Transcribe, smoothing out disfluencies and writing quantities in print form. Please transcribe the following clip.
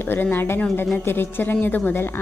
ഒരു നടനുണ്ടെന്ന് തിരിച്ചറിഞ്ഞതു മുതൽ.